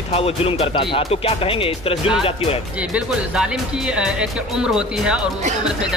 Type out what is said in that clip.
था वो जुल्म करता था, तो क्या कहेंगे इस तरह जुल्म जाती है? जी बिल्कुल, जालिम की एक उम्र होती है और उस उम्र पे।